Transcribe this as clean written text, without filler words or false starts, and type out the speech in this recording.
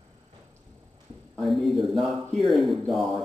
I'm either not hearing what God